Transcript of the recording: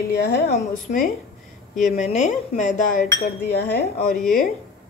लिया है। हम उसमें ये मैंने मैदा ऐड कर दिया है और ये।